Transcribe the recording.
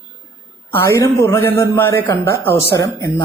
1000 പൂർണ്ണചന്ദ്രന്മാരെ കണ്ട അവസരം.